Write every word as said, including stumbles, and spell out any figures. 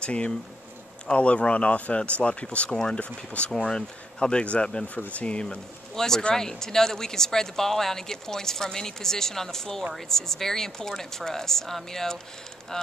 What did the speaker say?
Team all over on offense, a lot of people scoring, different people scoring. How big has that been for the team? And well, it's great to, to know that we can spread the ball out and get points from any position on the floor. It's, it's very important for us. Um, you know.